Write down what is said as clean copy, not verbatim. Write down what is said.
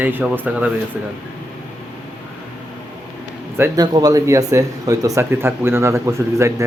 এই অবস্থা খারাপ হয়ে গেছে। জানি না কপালে কি আছে, হয়তো চাকরি থাকবো কিনা না থাকবো সঠিক জানি না।